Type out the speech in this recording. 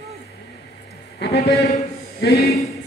আমাদের এই।